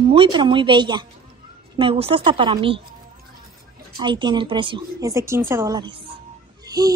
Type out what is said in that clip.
Muy, pero muy bella. Me gusta hasta para mí. Ahí tiene el precio. Es de 15 dólares.